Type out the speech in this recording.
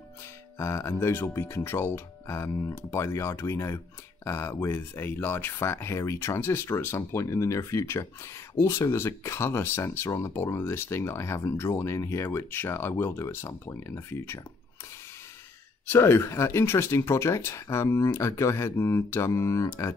And those will be controlled by the Arduino with a large, fat, hairy transistor at some point in the near future. Also, there's a color sensor on the bottom of this thing that I haven't drawn in here, which I will do at some point in the future. So, interesting project. Go ahead and